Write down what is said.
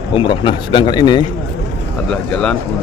umroh. Nah, sedangkan ini adalah jalan.